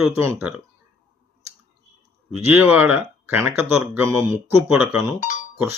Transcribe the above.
చెబుతూ ఉంటారు. విజయవాడ కనకదుర్గమ్మ ముక్కు పుడకను.